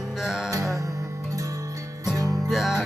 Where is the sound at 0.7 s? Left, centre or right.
Right.